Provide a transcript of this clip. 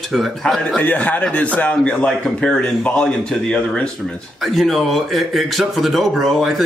to it. How did it sound like compared in volume to the other instruments? You know, except for the dobro, I